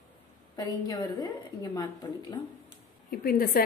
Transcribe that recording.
பாருங்க, இங்கே வருது, இங்கே மார்க் பண்ணிக்கலாம். இப்போ இந்த